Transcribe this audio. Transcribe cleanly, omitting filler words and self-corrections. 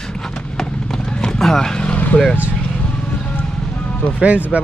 হ্যাঁ, খুলে গেছে। তো ফ্রেন্ডস।